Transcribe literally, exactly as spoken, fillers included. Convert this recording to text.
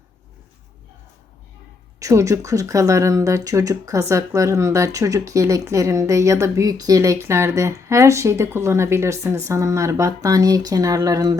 Çocuk hırkalarında, çocuk kazaklarında, çocuk yeleklerinde ya da büyük yeleklerde, her şeyde kullanabilirsiniz hanımlar. Battaniye kenarlarında.